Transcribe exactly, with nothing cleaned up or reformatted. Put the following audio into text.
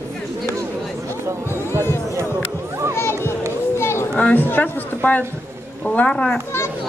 Сейчас выступает Лара.